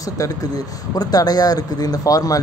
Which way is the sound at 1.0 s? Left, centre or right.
Left.